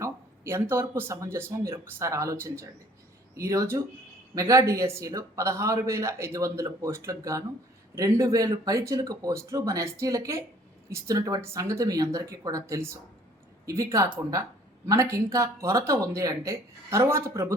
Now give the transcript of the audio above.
ఎంతవరకు సమంజసమో మీరు ఒకసారి ఆలోచించండి. ఈరోజు మెగా డిఎస్సిలో 16,500 పోస్టులకు గాను 2,000 పైచిలుక పోస్టులు మన ఎస్టీలకే ఇస్తున్నటువంటి సంగతి మీ అందరికీ కూడా తెలుసు. ఇవి కాకుండా మనకి ఇంకా కొరత ఉంది అంటే తర్వాత ప్రభుత్వం.